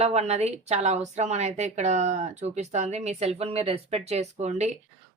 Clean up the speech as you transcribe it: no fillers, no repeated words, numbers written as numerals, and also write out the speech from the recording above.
Love అన్నది చాలా అవసరం అని అయితే ఇక్కడ చూపిస్తుంది. మీ సెల్ఫ్ని మీరు రెస్పెక్ట్ చేసుకోండి.